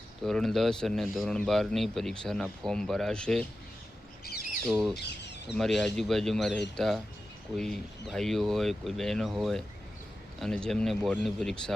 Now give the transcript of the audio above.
ધોરણ 10 અને ધોરણ 12ની પરીક્ષાના ફોર્મ ભરાશે. તો તમારી આજુબાજુમાં રહેતા કોઈ ભાઈઓ હોય, કોઈ બહેનો હોય અને જેમને બોર્ડની પરીક્ષા.